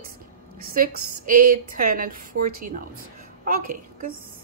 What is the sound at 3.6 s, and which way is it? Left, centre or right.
Speech, right.